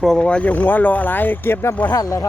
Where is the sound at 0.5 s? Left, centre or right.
Left.